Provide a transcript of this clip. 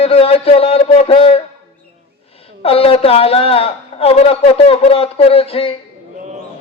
চলার পথে আল্লাহ তাআলা আমরা কত অপরাধ করেছি।